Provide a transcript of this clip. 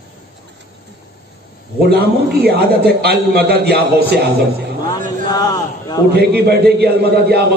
गुलामों की आदत है अल मदद या गौसे आजम, उठेगी बैठेगी अल मदद या।